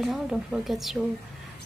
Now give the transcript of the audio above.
Don't forget to